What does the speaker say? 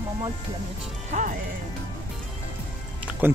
Amo molto la mia città e.